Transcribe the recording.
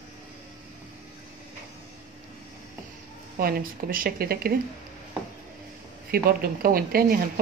وهنمسكه بالشكل ده كده. في برضو مكون تاني هنحط.